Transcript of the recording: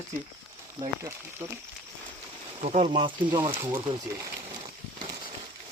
লাইটটা করো। টোটাল মাছ কিন্তু আমরা সংগ্রহ করেছি।